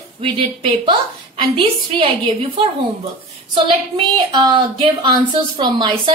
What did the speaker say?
We did paper, and these three I gave you for homework. So let me give answers from my side.